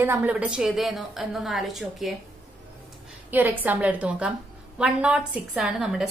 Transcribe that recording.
നമ്മളിവിടെ ചെയ്തേന്നോ എന്നൊന്ന് ആലോചിച്ച് നോക്കിയേ. ഈ ഒരു എക്സാമ്പിൾ എടുത്തു നോക്കാം. 106 ആണ് നമ്മുടെ.